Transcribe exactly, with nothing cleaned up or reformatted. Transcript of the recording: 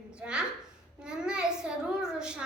ನನ್ನ ಹೆಸರು.